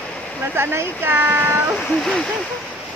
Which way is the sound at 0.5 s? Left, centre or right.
Right.